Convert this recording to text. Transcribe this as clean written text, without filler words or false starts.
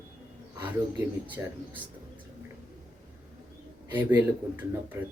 ఆరోగ్యం ఇచ్చారు, మీకు స్తోత్రములు. హేబేలుకుంటున్న ప్రతి